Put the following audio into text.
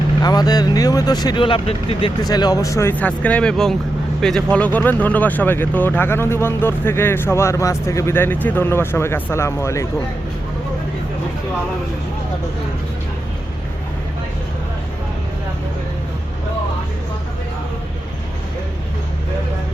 আমাদের নিয়মিত শিডিউল আপডেটটি দেখতে চাইলে অবশ্যই সাবস্ক্রাইব এবং পেজে ফলো করবেন। ধন্যবাদ সবাইকে। তো ঢাকা নদী বন্দর থেকে সবার মাঝ থেকে বিদায় নিচ্ছি। ধন্যবাদ সবাইকে। আসসালামু আলাইকুম।